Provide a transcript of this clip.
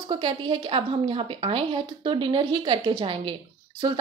उसको कहती है कि अब हम यहाँ पे आए हैं तो डिनर ही करके जाएंगे।